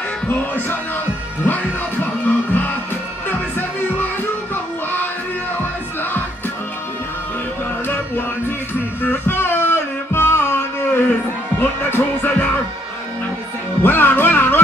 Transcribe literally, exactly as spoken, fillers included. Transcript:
Emotional, wind up on my car. Now me say me want you come wine here waistline. The girl them want it in the early morning. On the Tuesday, Well on, well on, well.